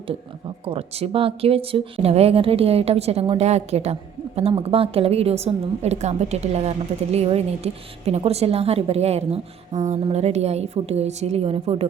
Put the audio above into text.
അപ്പോൾ കുറച്ച് ബാക്കി വെച്ചു. പിന്നെ വേഗം റെഡിയായിട്ട് അഭിച്ചേട്ടൻ കൊണ്ടേ ആക്കിയിട്ടാ. അപ്പം നമുക്ക് ബാക്കിയുള്ള വീഡിയോസൊന്നും എടുക്കാൻ പറ്റിയിട്ടില്ല. കാരണം ഇപ്പോഴത്തെ ലിയോ എഴുന്നേറ്റ് പിന്നെ കുറച്ചെല്ലാം ഹറിബറിയായിരുന്നു. നമ്മൾ റെഡിയായി ഫുഡ് കഴിച്ച് ലിയോന് ഫുഡ്.